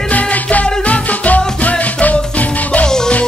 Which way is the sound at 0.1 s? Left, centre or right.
Left.